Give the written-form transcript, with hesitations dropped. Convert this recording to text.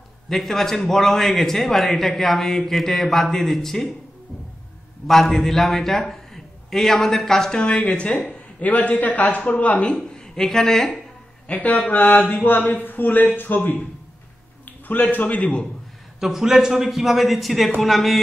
দেখতে পাচ্ছেন বড় হয়ে গেছে। এবার এটাকে আমি কেটে বাদ দিয়ে দিচ্ছি, বাদ দিয়ে দিলাম এটা। এই আমাদের কাজটা হয়ে গেছে। এবার যেটা কাজ করব, আমি এখানে একটা দিব আমি ফুলের ছবি, ফুলের ছবি দিব। তো ফুলের ছবি কিভাবে দিচ্ছি দেখুন, আমি।